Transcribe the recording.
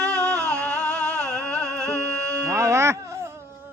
वा वा.